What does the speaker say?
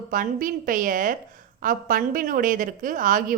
பண்பின் பெயர் அப்பண்பினுடையதற்கு ஆகி.